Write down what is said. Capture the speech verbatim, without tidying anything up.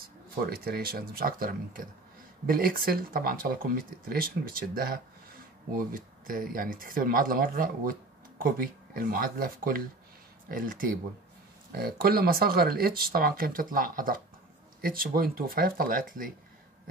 four iterations، مش أكتر من كده. بال Excel طبعا ان شاء الله يكون مية iteration، بتشدها وبت يعني تكتب المعادلة مرة وت copy المعادلة في كل ال table. كل ما أصغر ال H طبعا قيمة تطلع ادق. H صفر فاصلة خمسة وعشرين طلعت لي.